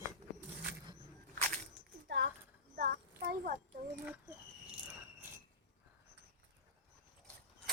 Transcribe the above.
দাগটাই পারতে মনে হচ্ছে।